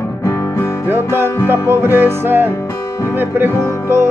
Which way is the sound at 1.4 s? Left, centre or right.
Right.